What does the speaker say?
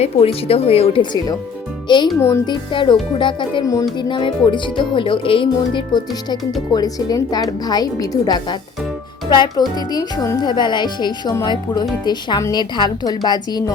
পরিচিত হয়ে উঠেছিল। এই মন্দিরটা রঘু ডাকাতের মন্দির নামে পরিচিত হলেও এই মন্দির প্রতিষ্ঠা কিন্তু করেছিলেন তার ভাই বিধু ডাকাত। প্রায় প্রতিদিন সন্ধ্যাবেলায় সেই সময় পুরোহিতের সামনে ঢাকঢোল বাজিয়ে।